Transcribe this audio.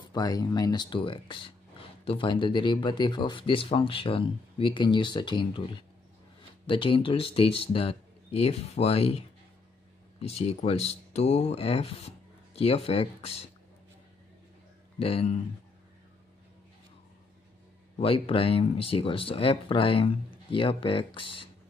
Pi minus 2x. To find the derivative of this function, we can use the chain rule. The chain rule states that if y is equals to f g of x, then y prime is equals to f prime g of x.